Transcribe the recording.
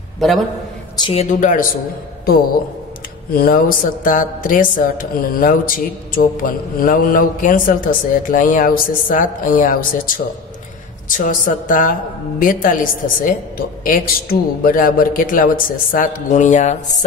બરાબર? છેદ ઉડાડશું તો 9 સત્તા 63 અને 9 છ 54, 9 9 કેન્સલ થશે, એટલે અહીંયા આવશે 7, અહીંયા આવશે 6. 6 સત્તા 42 થશે. તો એક્સ ટુ બરાબર કેટલા વધશે? 7 ગુણ્યા.